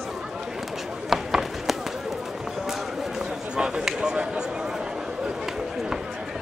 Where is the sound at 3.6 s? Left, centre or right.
Centre.